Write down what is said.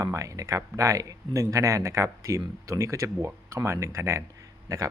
ใหม่นะครับได้ 1 คะแนนนะครับ ทีมตรงนี้ก็จะบวกเข้ามา 1 คะแนนนะครับ